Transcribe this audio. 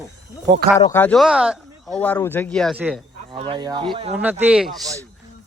ખોખા રોખા જો, અવારું જગ્યા છે. હા ભાઈ. ઉન્નતિ.